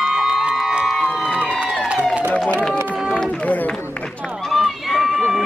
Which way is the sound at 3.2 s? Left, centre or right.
Centre.